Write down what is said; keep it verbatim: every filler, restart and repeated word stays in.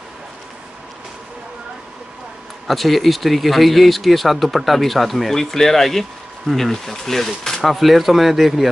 अच्छा, ये इस तरीके से, ये हाँ जी हाँ जी इसके साथ दुपट्टा भी साथ हाँ जी हाँ जी, में है। पूरी फ्लेयर आएगी। ये हम्म हम्म देखिए आप, फ्लेयर देखिए। हाँ, फ्लेयर तो मैंने देख लिया।